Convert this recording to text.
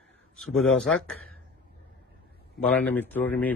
සුබ දවසක්. බලන්න මිත්‍රවරුනි, මේ.